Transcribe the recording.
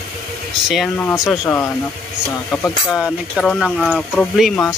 So yan mga sir, kapag nagkaroon ng problema.